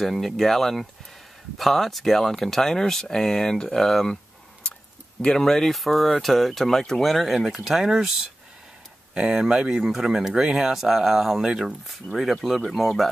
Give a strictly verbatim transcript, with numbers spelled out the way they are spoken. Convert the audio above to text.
In gallon pots, gallon containers, and um, get them ready for uh, to, to make the winter in the containers, and maybe even put them in the greenhouse. I, I'll need to read up a little bit more about